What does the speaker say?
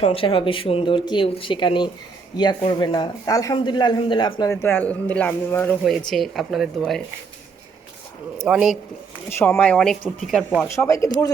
সংসার হবে সুন্দর, কেউ সেখানে ইয়া করবে না। তা আলহামদুলিল্লাহ, আলহামদুলিল্লাহ, আপনাদের দোয়া আলহামদুলিল্লাহ আমারও হয়েছে আপনাদের দোয়ায়। অনেক সময় অনেক প্রতীক্ষার পর সবাইকে ধৈর্য।